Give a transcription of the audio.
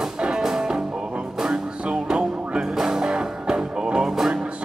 A heartbreak is so lonely. A heartbreak is.